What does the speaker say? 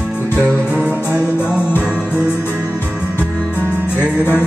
To tell her I love her, and I